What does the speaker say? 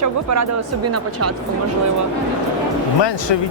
Що б ви порадили собі на початку, можливо? Менше.